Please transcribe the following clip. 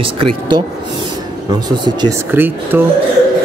Scritto, non so se c'è scritto.